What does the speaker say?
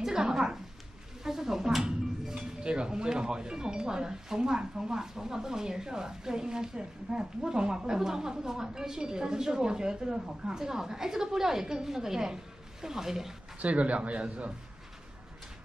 这个好款，它是同款。这个好一点。是同款的。同款，同款。同款不同颜色吧？对，应该是。你看不同款，不同款，不同款，这个袖子。但是这个我觉得这个好看。这个好看，哎，这个布料也更那个一点，更好一点。这个两个颜色。